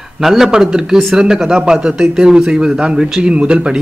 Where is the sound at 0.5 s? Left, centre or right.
Centre.